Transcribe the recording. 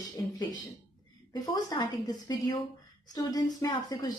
Inflation. Before starting this video, students, मैं आपसे कुछ